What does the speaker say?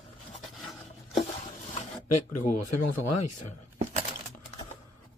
네, 그리고 설명서가 있어요.